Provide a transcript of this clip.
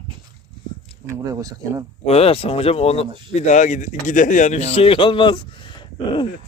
Bunu buraya koysak yanar mı? Koyarsan hocam onu Yanar. bir daha gider yani bir Yanar. şey kalmaz.